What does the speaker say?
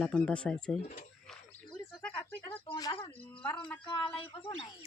पण बसायचंय.